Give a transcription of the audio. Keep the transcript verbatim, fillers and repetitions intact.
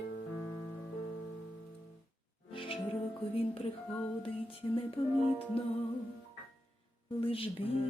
Щороку він приходить непомітно, лиш біль.